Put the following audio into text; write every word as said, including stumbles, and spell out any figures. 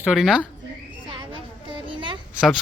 ಸ್ಟೋರಿನ Sagar ಸ್ಟೋರಿನ. Subs.